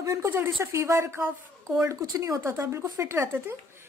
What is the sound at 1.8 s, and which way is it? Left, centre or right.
A woman's voice, right.